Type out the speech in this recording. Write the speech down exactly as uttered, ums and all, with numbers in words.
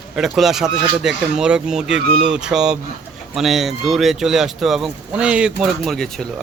এটা খোলার সাথে সাথে দেখতেন মোরগ মুরগিগুলো সব মানে দূরে চলে আসতো এবং অনেক মোরগ মুরগি ছিল।